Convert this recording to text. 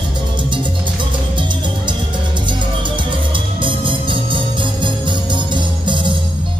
Donde quiera que voy, arroyo yo soy.